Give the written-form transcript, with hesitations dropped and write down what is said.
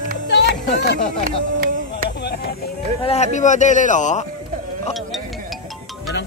อะไร Happy Birthday เลยเหรอ ไม่ต้อง